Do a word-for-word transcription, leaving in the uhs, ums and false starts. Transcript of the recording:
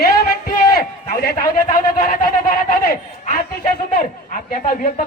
ए म्हणतीये, जाऊ दे, जाऊ दे, जाऊ दे, जोरात जाऊ दे, जोरात जाऊ दे. अतिशय सुंदर. त्याचा वेग.